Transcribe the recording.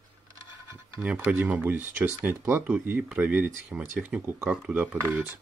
Необходимо будет сейчас снять плату и проверить схемотехнику, как туда подается.